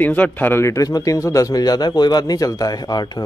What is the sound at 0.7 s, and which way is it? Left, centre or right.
Speech, left.